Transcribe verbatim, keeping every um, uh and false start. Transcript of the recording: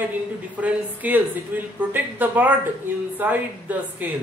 Into different scales. It will protect the bird inside the scale.